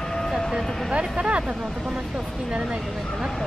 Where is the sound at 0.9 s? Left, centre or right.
Right.